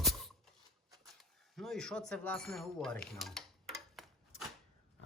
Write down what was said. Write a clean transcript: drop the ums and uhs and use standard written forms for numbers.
Ну і що це, власне, говорить нам?